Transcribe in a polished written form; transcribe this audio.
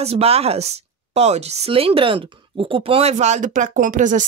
As barras, pode. Lembrando, o cupom é válido para compras